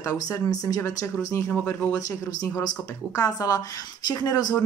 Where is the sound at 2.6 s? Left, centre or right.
Left.